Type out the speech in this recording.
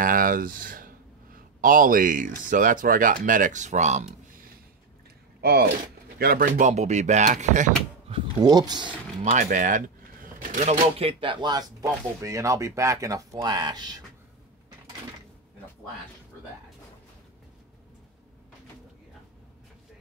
As Ollie's. So that's where I got Medix from. Oh, gotta bring Bumblebee back. Whoops, my bad. We're gonna locate that last Bumblebee, and I'll be back in a flash. In a flash for that. So, yeah.